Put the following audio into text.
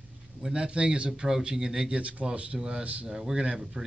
When that thing is approaching and it gets close to us, we're going to have a pretty